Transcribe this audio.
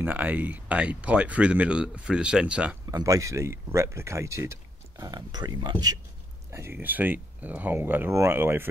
A pipe through the middle, through the centre, and basically replicated pretty much. As you can see, the hole goes right the way through.